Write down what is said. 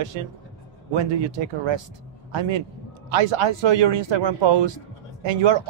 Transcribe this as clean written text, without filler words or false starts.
Question: when do you take a rest? I mean, I saw your Instagram post and you are